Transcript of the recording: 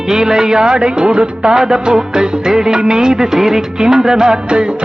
இலையாடை உடுத்தாத பூக்கள் செடி மீது சிரிக்கின்ற நாட்கள்.